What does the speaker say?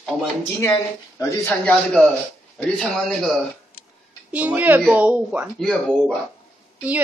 我们今天有去参加这个，有去参观那个音乐博物馆。音乐博物馆。音乐。